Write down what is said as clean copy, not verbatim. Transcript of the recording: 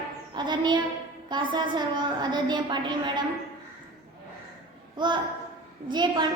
आदरणीय कासार सर व आदरणीय पाटील मॅडम व जे पण.